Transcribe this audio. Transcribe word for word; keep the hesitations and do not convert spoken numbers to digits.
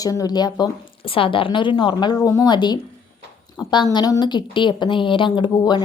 ആവശ്യമൊന്നുമില്ല. അപ്പം സാധാരണ ഒരു നോർമൽ റൂം മതി. അപ്പം അങ്ങനെ ഒന്ന് കിട്ടി. അപ്പം നേരെ അങ്ങോട്ട് പോവുകയാണ്.